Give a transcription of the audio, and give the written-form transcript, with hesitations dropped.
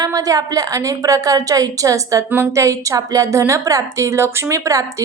यामध्ये आपल्या अनेक प्रकारच्या इच्छा असतात. मग त्या इच्छा आपल्या धनप्राप्ती, लक्ष्मी प्राप्ती.